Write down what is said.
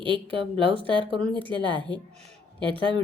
एक ब्लाऊज तयार करून घेतलेला आहे. याचा.